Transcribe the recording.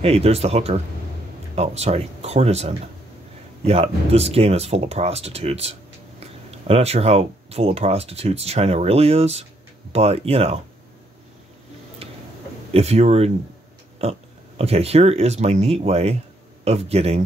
Hey, there's the hooker. Oh, sorry, courtesan. Yeah, this game is full of prostitutes. I'm not sure how full of prostitutes China really is, but, you know. If you were in... Okay, here is my neat way of getting